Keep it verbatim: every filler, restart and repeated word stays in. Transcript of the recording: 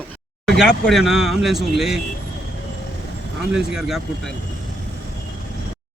Gap ಕೊಡಿ ಅಣ್ಣ, ambulance ಹೋಗ್ಲಿ. ಆಂಬುಲೆನ್ಸ್ಗೆ ಯಾರು ಗ್ಯಾಪ್ ಕೊಡ್ತಾ ಇಲ್ಲ.